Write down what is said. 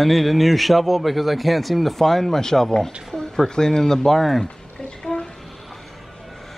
I need a new shovel because I can't seem to find my shovel for cleaning the barn.